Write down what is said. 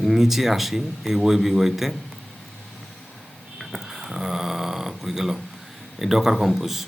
নিচে আসি, এই ওয়েব ইউআইতে কই গেল এই ডকার কম্পোজ।